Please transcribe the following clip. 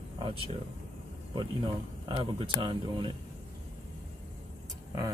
I'll chill. But, you know, I have a good time doing it. All right.